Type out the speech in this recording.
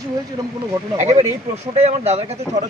হয়েছে এরকম কোনো ঘটনা? একেবারে এই প্রশ্নটাই আমার দাদার কাছে সরাসরি।